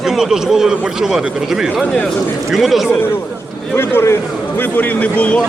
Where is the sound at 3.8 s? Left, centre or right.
Left.